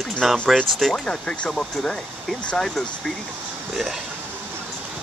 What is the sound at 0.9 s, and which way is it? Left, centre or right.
Speech, centre.